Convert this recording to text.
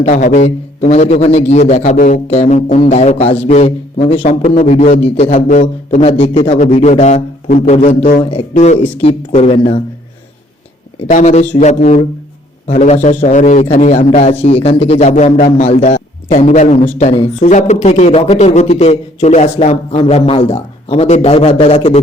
হবে, তোমাদেরকে ওখানে গিয়ে দেখাবো কেমন কোন গায়ক আসবে। তোমাকে সম্পূর্ণ ভিডিও দিতে থাকবো, তোমরা দেখতে থাকো ভিডিওটা ফুল পর্যন্ত, একটু স্কিপ করবেন না। এটা আমাদের সুজাপুর ভালোবাসার শহরে, এখানে আমরা আছি। এখান থেকে যাব আমরা মালদা কার্নিভাল অনুষ্ঠানে। সুজাপুর থেকে রকেটের গতিতে চলে আসলাম আমরা মালদা। আমাদের ড্রাইভার দাদাকে।